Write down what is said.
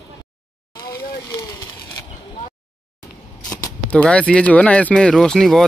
तो गाइस ये जो है ना इसमें रोशनी बहुत।